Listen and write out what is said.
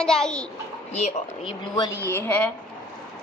ये ब्लू वाली ये है।